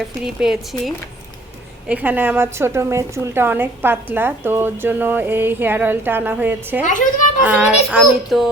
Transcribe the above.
Free পেয়েছি। এখানে আমার ছোট মেয়ের চুলটা অনেক পাতলা, তো ওর জন্য এই হেয়ার অয়েলটা আনা হয়েছে। আর আমি তো